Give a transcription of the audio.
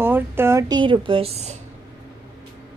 430 rupees.